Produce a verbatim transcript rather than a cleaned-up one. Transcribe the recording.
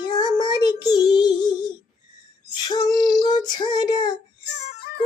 আমার কি সঙ্গ ছাড়া।